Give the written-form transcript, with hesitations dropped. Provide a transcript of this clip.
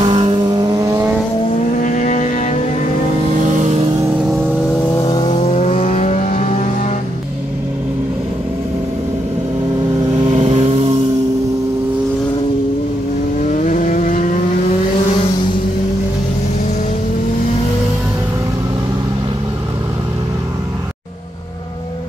(no speech)